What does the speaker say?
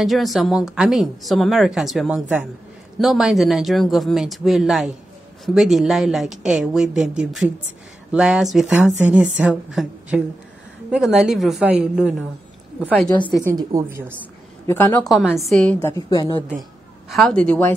Nigerians among, I mean, some Americans were among them. No mind the Nigerian government wey lie, wey they lie like air, wey them they breathe. Liars without any self-control. Make una leave Rufai alone. Oh. Rufai just stating the obvious. You cannot come and say that people are not there. How did the white